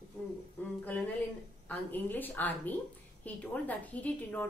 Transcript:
colonel in English army. He told that he did not